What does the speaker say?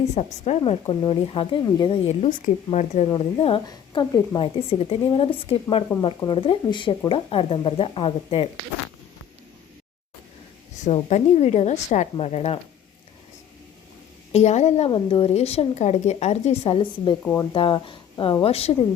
Subscribe ಮಾಡ್ಕೊಂಡು ನೋಡಿ. ಹಾಗೆ ವಿಡಿಯೋನ ಎಲ್ಲೂ ಸ್ಕಿಪ್ ಮಾಡ್ದಿರ ನೋಡೋದ್ರಿಂದ ಕಂಪ್ಲೀಟ್ ಮಾಹಿತಿ ಸಿಗುತ್ತೆ. ನೀವೇನಾದರೂ ಸ್ಕಿಪ್ ಮಾಡ್ಕೊಂಡು ಮಾಡ್ಕೊಂಡು ನೋಡಿದ್ರೆ ವಿಷಯ ಕೂಡ ಅರ್ಧಂಬರ್ಧ ಆಗುತ್ತೆ. ಸೊ ಬನ್ನಿ, ವಿಡಿಯೋನ ಸ್ಟಾರ್ಟ್ ಮಾಡೋಣ. ಯಾರೆಲ್ಲ ಒಂದು ರೇಷನ್ ಕಾರ್ಡ್ಗೆ ಅರ್ಜಿ ಸಲ್ಲಿಸಬೇಕು ಅಂತ ವರ್ಷದಿಂದ.